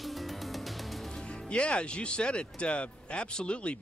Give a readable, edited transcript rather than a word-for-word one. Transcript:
Yeah, as you said it, absolutely.